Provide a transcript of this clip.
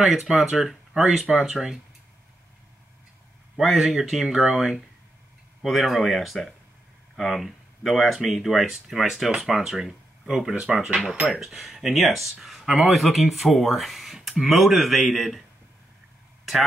I get sponsored? Are you sponsoring? Why isn't your team growing? Well, they don't really ask that. They'll ask me, am I still sponsoring, open to sponsoring more players? And yes, I'm always looking for motivated,